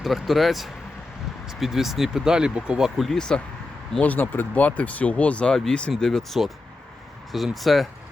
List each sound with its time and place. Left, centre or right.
0.0 s speech: centre
3.1 s speech: centre
4.0 s speech: left; by 7.9 s centre